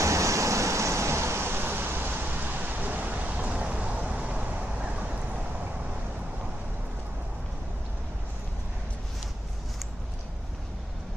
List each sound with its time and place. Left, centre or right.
0.0 s vehicle: right